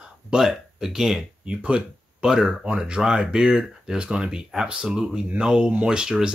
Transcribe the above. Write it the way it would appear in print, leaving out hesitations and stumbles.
But again, you put butter on a dry beard, there's going to be absolutely no moisturization.